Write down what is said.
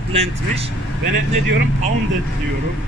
Poundland'miş. Ben hep ne diyorum? Poundland diyorum.